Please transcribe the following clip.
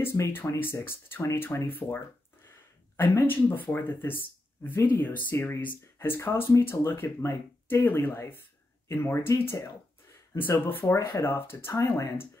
It's May 26th, 2024. I mentioned before that this video series has caused me to look at my daily life in more detail. And so before I head off to Thailand,